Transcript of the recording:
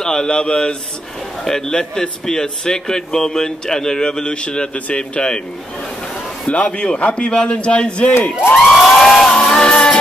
Our lovers, and let this be a sacred moment and a revolution at the same time. Love you. Happy Valentine's Day!